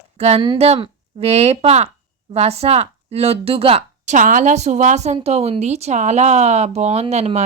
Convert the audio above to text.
గంధం, వేప, వస, లొద్దుగా. చాలా సువాసనతో ఉంది, చాలా బాగుందన్నమాట.